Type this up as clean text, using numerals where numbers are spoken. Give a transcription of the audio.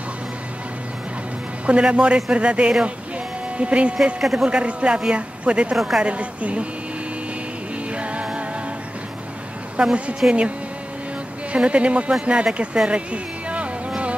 Cuando el amor es verdadero, mi princesa de Bulgarislavia puede trocar el destino. Vamos, Chicheño. Ya no tenemos más nada que hacer aquí.